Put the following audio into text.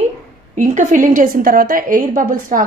ఇంకా ఫిల్లింగ్ చేసిన తర్వాత ఎయిర్ బబుల్స్.